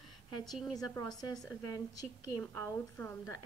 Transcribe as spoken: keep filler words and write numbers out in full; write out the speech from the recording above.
Hatching is a process when chick came out from the